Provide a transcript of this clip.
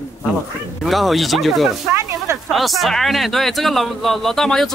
嗯，刚好一斤就够了。 12两，对，这个老大妈就。